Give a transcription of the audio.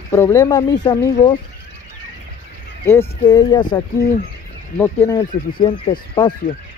El problema, mis amigos, es que ellas aquí no tienen el suficiente espacio.